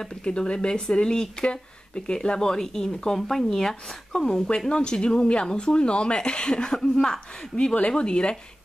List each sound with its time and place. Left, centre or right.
0.0 s speech: centre